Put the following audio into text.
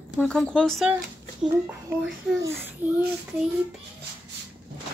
Want to come closer? Come closer, see a baby.